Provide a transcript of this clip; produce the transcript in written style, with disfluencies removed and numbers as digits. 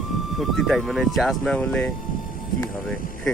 সত্যি তাই, মানে চাষ না হলে কি হবে।